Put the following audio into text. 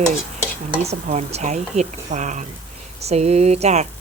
ย วันนี้สมพรใช้เห็ดฟาง ซื้อจาก